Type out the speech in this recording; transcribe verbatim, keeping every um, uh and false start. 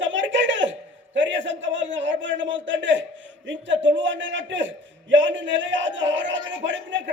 ಮರ್ಕಂಡು ಕರಿಯ ಸಂಕವಾಲ ಆಭರಣ ಮಲ್ತಂಡೆ ಇಂಚ ತುಳುವಣ್ಣ ನಟ್ಟು ಯಾನು ನೆಲೆಯಾದ ಆರಾಧನೆ ಪಡೆಪಿನ.